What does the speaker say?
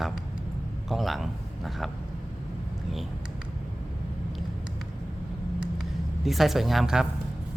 ครับ กล้องหลังนะครับ อย่างนี้ ดีไซน์สวยงามครับ